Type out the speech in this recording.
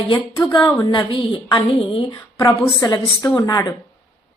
ఎత్తుగా ఉన్నవి అని ప్రభు సెలవిస్తూ ఉన్నాడు.